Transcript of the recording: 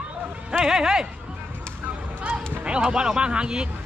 เฮ้ยเฮ้ยเฮ้ย ไหนเอาบอลออกมาห่างอีก